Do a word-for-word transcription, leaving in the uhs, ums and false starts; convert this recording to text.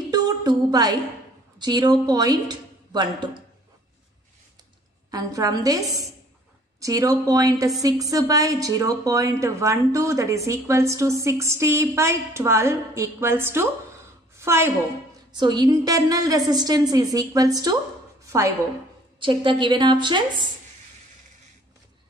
Into two by zero point one two. And from this zero point six by zero point one two, that is equals to sixty by twelve equals to five ohm. So internal resistance is equals to five ohm. Check the given options.